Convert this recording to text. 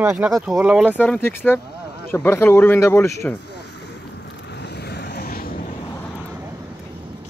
Mana shunaqa to'g'irlab olasizlarmi, tekislab? O'sha bir xil уровень da bo'lish uchun.